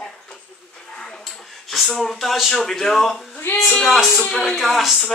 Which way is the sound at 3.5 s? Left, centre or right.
Left.